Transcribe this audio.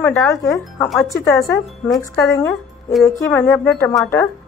में डाल के हम अच्छी तरह से मिक्स करेंगे। ये देखिए मैंने अपने टमाटर।